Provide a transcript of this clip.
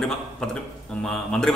മന്ത്രി.